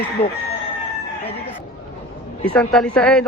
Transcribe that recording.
Facebook. Isang talisain.